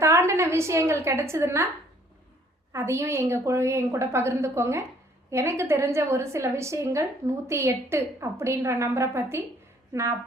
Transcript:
தாண்டின விஷயங்கள் கிடச்சிதுன்னா அதையும் என் கூட பகிர்ந்துக்கோங்க. எனக்கு தெரிஞ்ச ஒரு சில விஷயங்கள் 108 அப்படின்ற நம்பரை பற்றி நான்.